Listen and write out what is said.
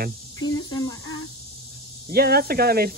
Penis in my ass. Yeah, that's the guy that made.